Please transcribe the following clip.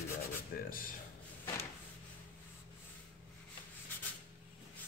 Do that with this.